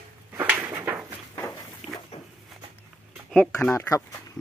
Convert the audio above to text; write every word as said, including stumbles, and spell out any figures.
หกขนาดครับ